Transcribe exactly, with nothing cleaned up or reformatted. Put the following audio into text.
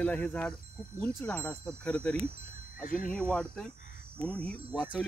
हे झाड खूप उंच झाड असतात खरं तरी, अजूनही हे वाढतंय म्हणून ही वाचवली.